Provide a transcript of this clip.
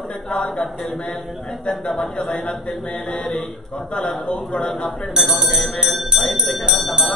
கால் கட்டில் மேல் மெத்தென்ற பஞ்சசைனத்தில் மேலேறி கொத்தலர் பூங்குழல் நப்பின்னை கொங்கை மேல் வைத்து கிடந்த.